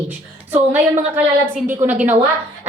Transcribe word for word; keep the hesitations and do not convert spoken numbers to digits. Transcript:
So ngayon, mga kalalabs, hindi ko na ginawa.